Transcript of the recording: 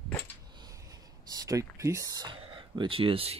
Straight piece, which is